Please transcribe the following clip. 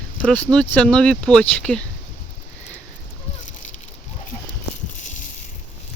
Проснуться нові почки.